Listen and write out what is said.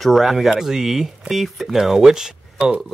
Giraffe. We got a Z, E, no, which, oh,